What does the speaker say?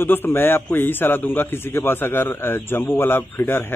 तो दोस्तों मैं आपको यही सलाह दूंगा, किसी के पास अगर जंबो वाला फीडर है।